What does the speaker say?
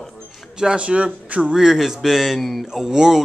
Josh, your career has been a whirlwind.